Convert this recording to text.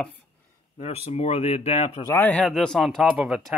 There's some more of the adapters. I had this on top of a